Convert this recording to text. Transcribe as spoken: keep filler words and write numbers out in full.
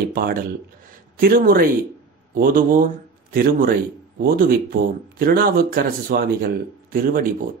பாடல். திருமுறை ஓதுவோம், திருமுறை ஓதுவிப்போம். திருநாவுக்கரசு சுவாமிகள் திருவடி போற்றி.